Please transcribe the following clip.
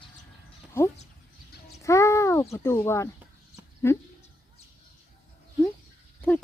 เฮ้ย ข้าวประตูบ่อน หึ หึ